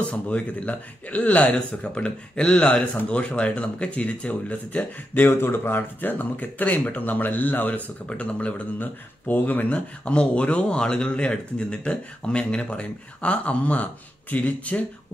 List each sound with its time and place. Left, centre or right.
0.1 s speech: left
5.2 s speech: left
8.7 s speech: left